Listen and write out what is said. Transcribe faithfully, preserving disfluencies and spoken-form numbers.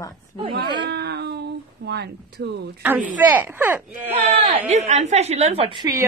Oh, Wow. One, two, three. Unfair. Yeah. This unfair. She learned for three years.